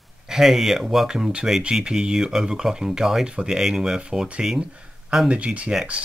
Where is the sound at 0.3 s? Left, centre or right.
Centre.